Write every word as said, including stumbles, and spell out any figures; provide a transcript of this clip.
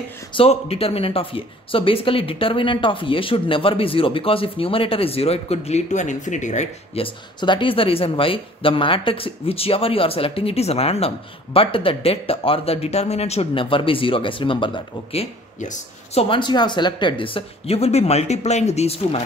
So determinant of A. So basically determinant of A should never be zero, because if numerator is zero, it could lead to an infinity, right? Yes. So that is the reason why the matrix, whichever you are selecting, it is random, but the det or the determinant should never be zero, guys. Remember that. Okay. Yes. So once you have selected this, you will be multiplying these two matrices.